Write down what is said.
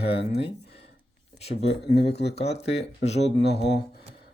Щоб не викликати жодного.